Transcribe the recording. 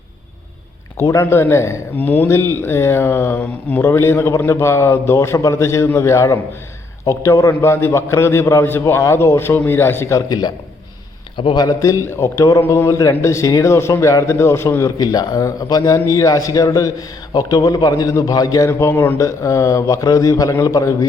കൂടാണ്ട് തന്നെ മൂന്നിൽ മുറവിളി എന്നൊക്കെ പറഞ്ഞ ദോഷം ഫലത്തെ ചെയ്തുന്ന വ്യാഴം ഒക്ടോബർ 9-ാം തീയതി വക്രഗതി പ്രാപിച്ചപ്പോൾ ആ ദോഷവും ഈ രാശിക്കാർക്കില്ല. അപ്പോൾ ഫലത്തിൽ ഒക്ടോബർ 9 മുതൽ രണ്ട് ശനിയുടെ ദോഷവും വ്യാഴത്തിന്റെ ദോഷവും ഇവർക്കില്ല. അപ്പോൾ ഞാൻ ഈ രാശിക്കാരോട് ഒക്ടോബറിൽ പറഞ്ഞിരുന്നു ഭാഗ്യാനുഭവങ്ങളുണ്ട്, വക്രഗതി ഫലങ്ങൾ പറഞ്ഞു.